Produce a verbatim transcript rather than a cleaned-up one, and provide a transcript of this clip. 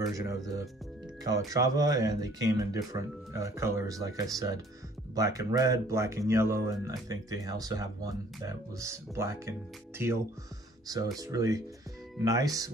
Version of the Calatrava, and they came in different uh, colors, like I said, black and red, black and yellow, and I think they also have one that was black and teal. So it's really nice.